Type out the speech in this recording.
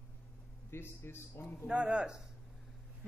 This is ongoing. Not us.